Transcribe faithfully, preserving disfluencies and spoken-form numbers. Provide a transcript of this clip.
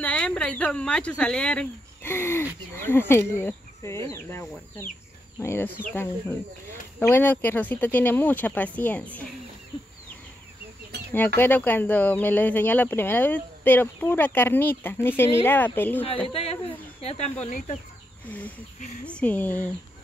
Una hembra y dos machos salieron. Ay, Dios. Sí, anda aguantando. Ahí los están. Lo bueno es que Rosita tiene mucha paciencia. Me acuerdo cuando me lo enseñó la primera vez, pero pura carnita, ni se miraba pelito. Ahorita ya, se, ya están bonitos. Sí.